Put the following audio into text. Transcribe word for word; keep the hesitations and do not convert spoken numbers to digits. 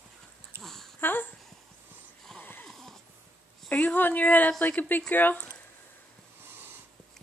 Huh? Are you holding your head up like a big girl?